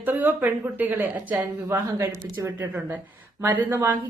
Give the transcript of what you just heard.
എത്രയോ പെൺകുട്ടികളെ അച്ചായൻ വിവാഹം കഴിപ്പിച്ചു വിട്ടിട്ടുണ്ട്. മരുന്ന് വാങ്ങി.